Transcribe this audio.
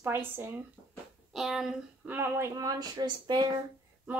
Bison, and like Monstrous Bear.